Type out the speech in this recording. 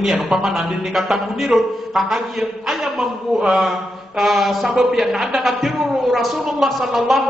iyan, opama na anda i katamboni ron, ka kagiya aya mambo sabap iyan na adn a katharo o Rasulullah sallallahu